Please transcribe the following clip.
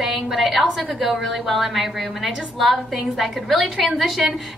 But it also could go really well in my room, and I just love things that could really transition.